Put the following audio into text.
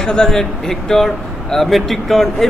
10,000 hectare, metric ton, এই।